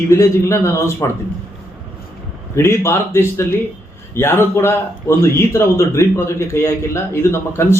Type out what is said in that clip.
ಈ ವಿಲೇಜ್ಗಳನ್ನ ನಾನು ಅನೌನ್ಸ್ ಮಾಡ್ತೀನಿ. ಇಡೀ ಭಾರತ ದೇಶದಲ್ಲಿ ಯಾರು ಕೂಡ ಒಂದು ಈ ಥರ ಒಂದು ಡ್ರೀಮ್ ಪ್ರಾಜೆಕ್ಟ್ಗೆ ಕೈ ಹಾಕಿಲ್ಲ. ಇದು ನಮ್ಮ ಕನಸು.